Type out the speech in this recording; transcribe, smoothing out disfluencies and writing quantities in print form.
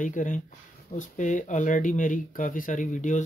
करें। उस पर ऑलरेडी मेरी काफ़ी सारी वीडियोस।